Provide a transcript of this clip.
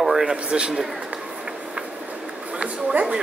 We're in a position to. Was this the one we